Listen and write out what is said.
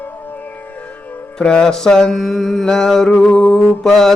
Prasanna Rupa.